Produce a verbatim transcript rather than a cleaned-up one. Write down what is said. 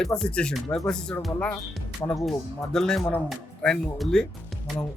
Bypass ఇచ్చేసిండు. Bypass ఇచ్చడం వల్ల మనకు మధ్యలోనే మనం ట్రైన్ వెళ్ళి మనం.